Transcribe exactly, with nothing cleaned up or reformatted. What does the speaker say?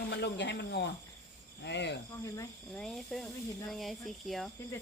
มันลงอย่าให้มันงอ เออ มองเห็นไหม ไหนพึ่ง ไม่เห็น ยังไงสีเขียว เห็นแต่